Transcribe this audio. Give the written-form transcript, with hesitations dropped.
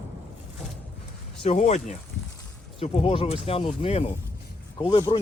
Сьогодні, в цю погожу весняну днину, коли